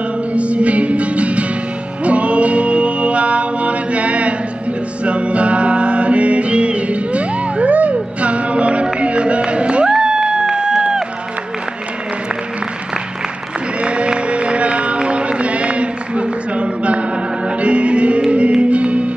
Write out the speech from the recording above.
Loves me. Oh, I wanna dance with somebody. I wanna feel the heat with somebody. Yeah, I wanna dance with somebody.